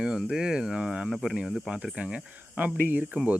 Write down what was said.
வந்து அன்னபூரணி வந்து பார்த்துருக்காங்க. அப்படி இருக்கும்போது.